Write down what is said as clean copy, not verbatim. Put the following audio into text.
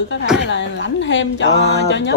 Có thể là lãnh thêm cho nhóm.